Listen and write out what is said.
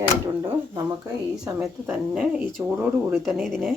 ആയിട്ടുണ്ട്. നമുക്ക് ഈ സമയത്ത് തന്നെ ഈ ചൂടോട് കൂടി തന്നെ ഇതിനെ